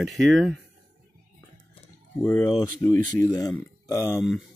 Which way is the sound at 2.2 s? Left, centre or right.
Centre.